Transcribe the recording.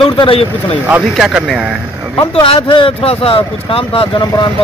दौड़ते रहिए, कुछ नहीं। अभी क्या करने आए हैं? हम तो आए थे, थोड़ा सा कुछ काम था, जन्म प्रमाण।